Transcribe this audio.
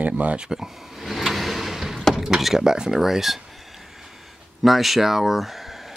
Ain't much, but we just got back from the race. Nice shower.